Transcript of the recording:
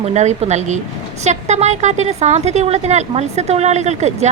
മുന്നറിയിപ്പ് നൽകി. ശക്തമായ കാറ്റിന് സാധ്യതയുള്ളതിനാൽ മത്സ്യത്തൊഴിലാളികൾക്ക്